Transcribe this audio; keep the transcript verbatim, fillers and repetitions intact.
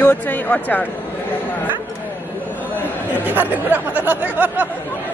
यो चाहिँ अचार।